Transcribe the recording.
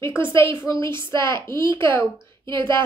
Because they've released their ego, you know, their